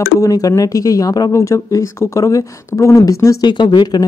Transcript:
आप लोगों ने करना है, ठीक है। यहाँ पर आप लोग जब इसको करोगे तो आप लोगों ने बिजनेस डे का वेट करना है।